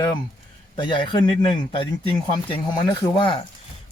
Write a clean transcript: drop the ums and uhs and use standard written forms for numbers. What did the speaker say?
ม แต่ใหญ่ขึ้นนิดนึง แต่จริง ๆ ความเจ๋งของมันก็คือว่า